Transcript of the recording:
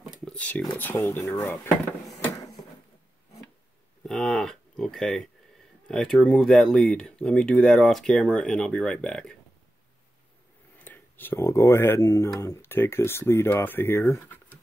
Let's see what's holding her up. Ah, okay. I have to remove that lead. Let me do that off camera and I'll be right back. So I'll go ahead and take this lead off of here.